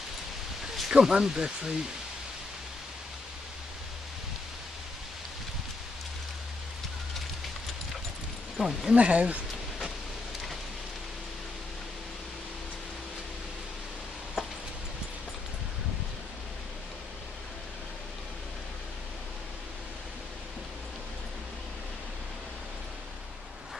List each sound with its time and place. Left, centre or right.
0.7 s speech: centre
8.5 s speech: centre
8.9 s speech: right